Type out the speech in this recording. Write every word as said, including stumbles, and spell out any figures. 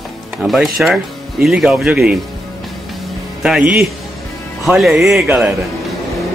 Abaixar e ligar o videogame. Tá aí! Olha aí, galera!